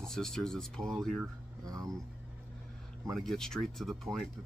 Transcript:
And sisters, it's Paul here. I'm going to get straight to the point.